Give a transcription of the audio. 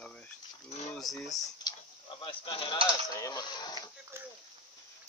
Avestruzes. Ela vai descarregar as emas.